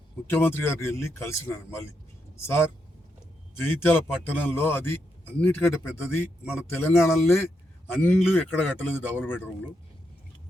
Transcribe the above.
ముఖ్యమంత్రి గారిని వెళ్ళి కలిసినాను మళ్ళీ, సార్ జగిత్యాల పట్టణంలో అది అన్నిటికంటే పెద్దది, మన తెలంగాణలోనే అన్నిళ్ళు ఎక్కడ కట్టలేదు డబుల్ బెడ్రూమ్లు.